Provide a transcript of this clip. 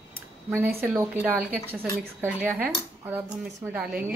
मैंने इसे लौकी डाल के अच्छे से मिक्स कर लिया है और अब हम इसमें डालेंगे।